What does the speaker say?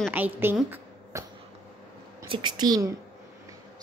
I think. 16.